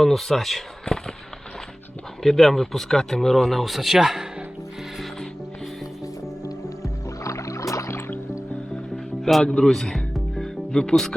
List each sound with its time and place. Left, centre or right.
0.0 s speech: centre
2.2 s speech: centre
6.8 s music: left
9.2 s music: centre
10.7 s speech: centre